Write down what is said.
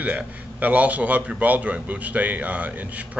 That. That'll also help your ball joint boots stay in